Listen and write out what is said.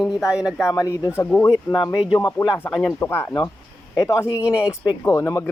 Hindi tayo nagkamali dun sa guhit na medyo mapula sa kanyang tuka, no? Ito kasi yung ine-expect ko na mag